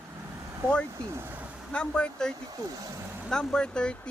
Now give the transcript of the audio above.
40, number 32, number 30.